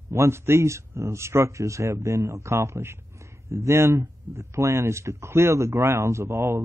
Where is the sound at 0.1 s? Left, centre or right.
Right.